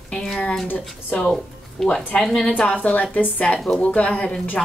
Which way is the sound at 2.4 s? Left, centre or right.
Left.